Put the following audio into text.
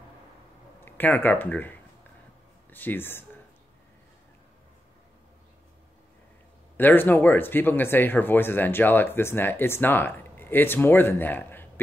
Karen Carpenter, there's no words. People can say her voice is angelic, this and that. It's not. It's more than that.